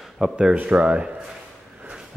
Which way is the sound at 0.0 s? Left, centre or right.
Centre.